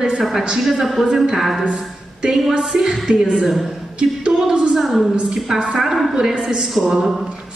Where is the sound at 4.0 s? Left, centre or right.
Right.